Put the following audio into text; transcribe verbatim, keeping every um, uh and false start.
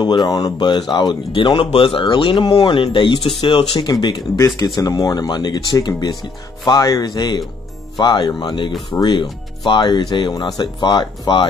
With her on the bus. I would get on the bus early in the morning. They used to sell chicken biscuits in the morning, my nigga. Chicken biscuits. Fire as hell. Fire, my nigga, for real. Fire as hell. When I say fire, fire.